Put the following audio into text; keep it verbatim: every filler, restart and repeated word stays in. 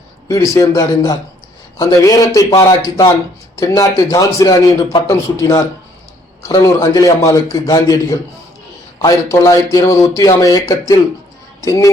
வீடு சேர்ந்து அடைந்தார். அந்த வீரத்தை பாராட்டித்தான் தென்னாட்டு ஜான்சி ராணி என்று பட்டம் சூட்டினார் கடலூர் அஞ்சலை அம்மாளுக்கு காந்தியடிகள். ஆயிரத்தி தொள்ளாயிரத்தி இருபது ஒத்துழையாமை இயக்கத்தில் தென்னிந்திய.